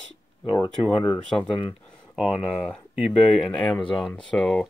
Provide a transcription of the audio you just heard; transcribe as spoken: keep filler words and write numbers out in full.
or two hundred or something on uh, eBay and Amazon. So.